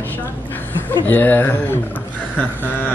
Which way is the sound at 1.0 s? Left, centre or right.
Left.